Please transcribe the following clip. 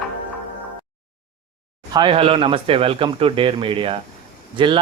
Hi, hello, నమస్తే, welcome to dare media. జిల్లా.